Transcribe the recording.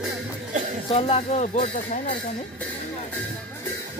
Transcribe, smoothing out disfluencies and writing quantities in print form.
सल्लाहको बोर्ड त छैन रहेछ नि।